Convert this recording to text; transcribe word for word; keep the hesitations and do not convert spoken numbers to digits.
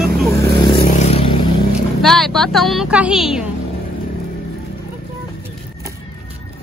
Vai, bota um no carrinho.